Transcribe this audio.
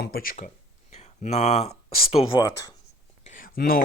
Лампочка на 100 Вт. Но